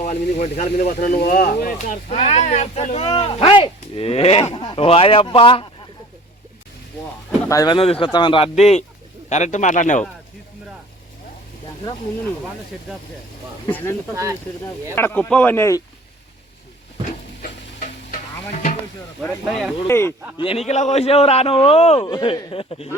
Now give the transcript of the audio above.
వాళ్ళ మీద ఒంటికాల మీద పోతున్నావు నువ్వు. ఏ వాయబ్బా, 10 మంది తీసుకొస్తామని రద్ది. కరెక్ట్ మాట్లాడినావు. ఇక్కడ కుప్ప వన్నాయి. ఎనికిలా కోసావు రా నువ్వు.